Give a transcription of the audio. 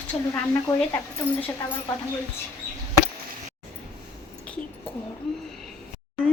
চলো রান্না করে তারপর তোমাদের সাথে আবার কথা বলছি। কি গরম।